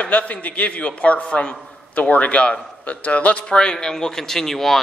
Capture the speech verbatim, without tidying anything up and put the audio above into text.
Have nothing to give you apart from the Word of God. But uh, let's pray and we'll continue on.